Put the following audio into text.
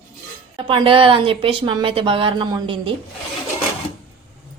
పండుగ కదా అని చెప్పేసి మమ్మీ అయితే బగారన్నం వండింది.